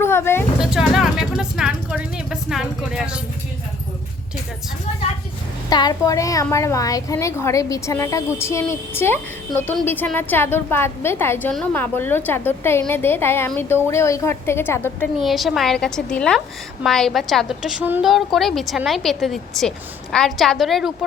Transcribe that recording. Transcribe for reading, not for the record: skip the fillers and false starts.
হবে। তো চলো, আমি এখনো স্নান করিনি, এবার স্নান করে আসি। ঠিক আছে। তারপরে আমার মা এখানে ঘরে বিছানাটা গুছিয়ে নিচ্ছে, নতুন বিছানার চাদর পাতবে, তাই জন্য মা বলল চাদরটা এনে দে। তাই আমি দৌড়ে ওই ঘর থেকে চাদরটা নিয়ে এসে মায়ের কাছে দিলাম। মা এবার চাদরটা সুন্দর করে বিছানায় পেতে দিচ্ছে, আর চাদরের উপর।